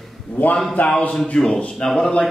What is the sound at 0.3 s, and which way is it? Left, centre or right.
Speech, left.